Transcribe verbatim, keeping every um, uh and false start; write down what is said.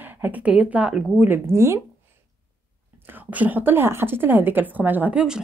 هكاك يطلع ال goût بنين. وباش نحط لها، حطيت لها هذيك ال fromage râpé وباش.